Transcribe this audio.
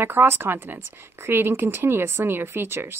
Across continents, creating continuous linear features.